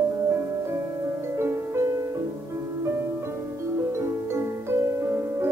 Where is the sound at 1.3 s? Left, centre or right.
Right.